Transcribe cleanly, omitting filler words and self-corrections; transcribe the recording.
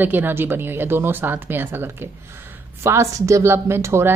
की एनर्जी बनी हुई है दोनों साथ में ऐसा करके। फास्ट डेवलपमेंट हो रहा।